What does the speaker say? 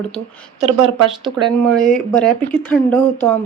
तर बर्फाच्या तुकड्यांमुळे बऱ्यापैकी थंड होतो.